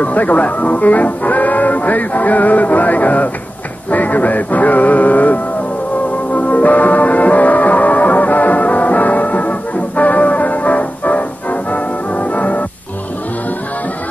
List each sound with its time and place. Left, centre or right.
0.0 s speech: left
6.3 s music: left